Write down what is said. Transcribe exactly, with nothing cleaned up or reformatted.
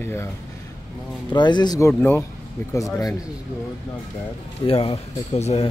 Yeah. Price is good, no? Because brand. Price is good, not bad. Yeah, because. Uh,